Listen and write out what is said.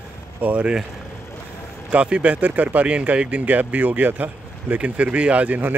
और काफ़ी बेहतर कर पा रही है। इनका एक दिन गैप भी हो गया था, लेकिन फिर भी आज इन्होंने।